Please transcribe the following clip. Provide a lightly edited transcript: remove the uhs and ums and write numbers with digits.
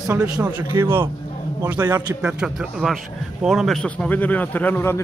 Sam lično očekivao možda jači pečat vaš. Po onome što smo videli na terenu,